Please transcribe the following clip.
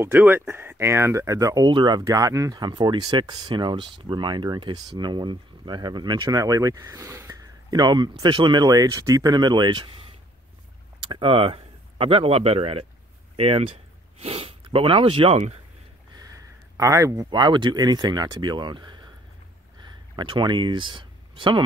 Do it. And the older I've gotten, I'm 46, you know, just a reminder in case no one, I haven't mentioned that lately. You know, I'm officially middle-aged, deep into middle age. I've gotten a lot better at it. But when I was young, I would do anything not to be alone. My 20s, some of